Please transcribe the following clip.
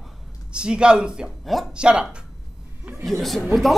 違うんすよ。え？ Shut up。いや、俺黙。